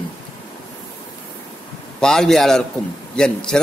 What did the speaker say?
பார்வையாளருக்கும் என்.